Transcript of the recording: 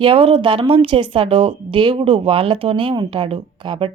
ఎవరు ధర్మం చేస్తాడో దేవుడు వాళ్ళతోనే ఉంటాడు. కాబట్టి.